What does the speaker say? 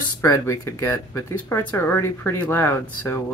Spread we could get, but these parts are already pretty loud, so